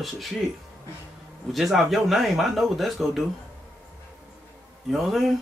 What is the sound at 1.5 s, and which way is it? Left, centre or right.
Speech, centre.